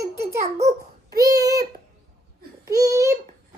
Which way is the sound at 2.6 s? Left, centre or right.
Centre.